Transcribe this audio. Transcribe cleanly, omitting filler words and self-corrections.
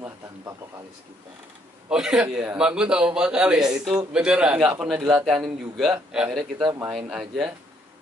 Lah tanpa vokalis kita. Oh iya, Iya. manggung tanpa vokalis. Iya, itu beneran. Nggak pernah dilatihanin juga. Ya. Akhirnya kita main aja.